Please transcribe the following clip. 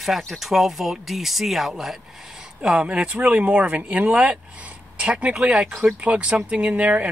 Fact, a 12-volt DC outlet. And it's really more of an inlet. Technically, I could plug something in there.